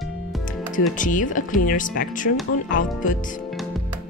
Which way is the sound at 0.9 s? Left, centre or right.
Left.